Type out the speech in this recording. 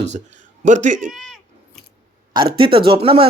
बरं ती, अरे तिथं झोप ना मग.